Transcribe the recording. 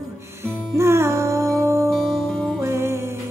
Now.